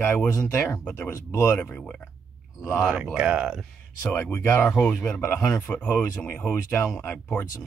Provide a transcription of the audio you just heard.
Guy wasn't there, but there was blood everywhere. A lot of blood. God. So we got our hose. We had about a 100-foot hose, and we hosed down. I poured some